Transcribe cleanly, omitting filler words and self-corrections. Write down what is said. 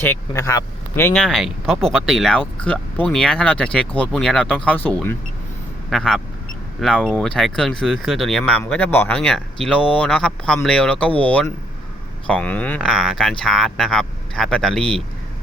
เช็คนะครับ ง่ายๆ เพราะปกติแล้วเครื่องพวกนี้ถ้าเราจะเช็คโค้ดพวกนี้เราต้องเข้าศูนย์ นะครับ เราใช้เครื่องซื้อเครื่องตัวนี้มา มันก็จะบอกทั้งเนี่ยกิโลนะครับความเร็วแล้วก็โวลต์ ของ การชาร์จนะครับ ชาร์จแบตเตอรี่